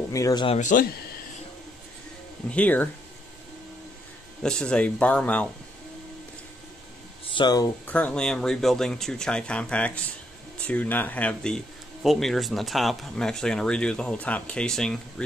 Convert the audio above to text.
Meters, obviously. And here, this is a bar mount. So currently I'm rebuilding two Chicompacts to not have the voltmeters in the top. I'm actually going to redo the whole top casing,